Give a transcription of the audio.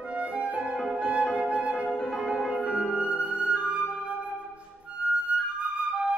(no speech)